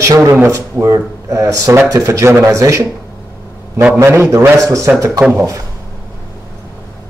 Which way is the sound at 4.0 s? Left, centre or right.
Right.